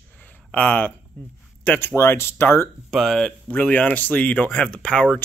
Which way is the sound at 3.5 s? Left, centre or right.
Left.